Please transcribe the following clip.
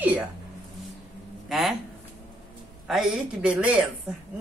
Né? Aí, que beleza.